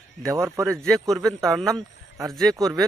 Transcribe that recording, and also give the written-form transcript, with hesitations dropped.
দেওয়ার পরে যে করবেন তার নাম, আর যে করবেন।